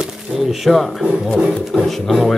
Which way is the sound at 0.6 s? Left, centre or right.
Centre.